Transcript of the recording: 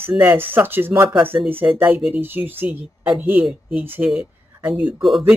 There, such as my person is here, David, as you see and hear, he's here, and you've got a